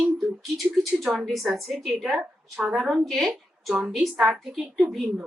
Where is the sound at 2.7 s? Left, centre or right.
Centre.